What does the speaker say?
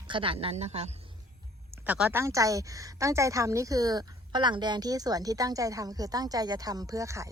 ขนาดนั้นนะคะ แต่ก็ตั้งใจทำนี่คือฝรั่งแดงที่สวนที่ตั้งใจทำคือตั้งใจจะทำเพื่อขาย